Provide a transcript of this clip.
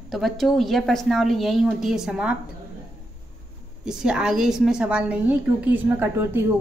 तो बच्चों यह प्रश्नावली यही होती है समाप्त। इससे आगे इसमें सवाल नहीं है क्योंकि इसमें कटौती हो।